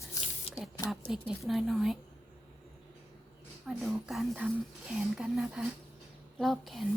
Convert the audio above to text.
เคล็ดลับเล็กๆน้อยๆ มาดูการทำแขนกันนะคะ รอบแขน